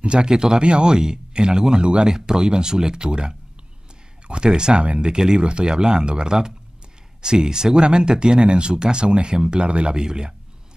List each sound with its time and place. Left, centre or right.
0.0 s speech: right
5.1 s speech: centre